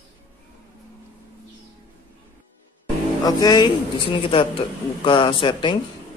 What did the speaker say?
Oke, di sini kita buka setting.